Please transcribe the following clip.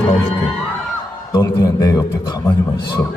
다 해줄게. 넌 그냥 내 옆에 가만히만 있어.